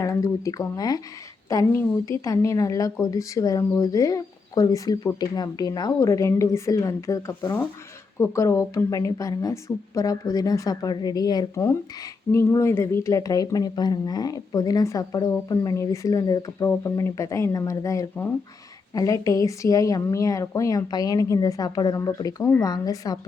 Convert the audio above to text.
அளந்து ஊற்றிக்கோங்க. தண்ணி ஊற்றி தண்ணி நல்லா கொதித்து வரும்போது குக்கர் விசில் போட்டிங்க அப்படின்னா ஒரு 2 விசில் வந்ததுக்கப்புறம் குக்கரை ஓப்பன் பண்ணி பாருங்கள். சூப்பராக புதினா சாப்பாடு ரெடியாக இருக்கும். நீங்களும் இதை வீட்டில் ட்ரை பண்ணி பாருங்கள். புதினா சாப்பாடு ஓப்பன் பண்ணி விசில் வந்ததுக்கப்புறம் ஓப்பன் பண்ணி பார்த்தா இந்த மாதிரி தான் இருக்கும். நல்லா டேஸ்டியாக யம்மியாக இருக்கும். என் பையனுக்கு இந்த சாப்பாடு ரொம்ப பிடிக்கும். வாங்க சாப்பிடலாம்.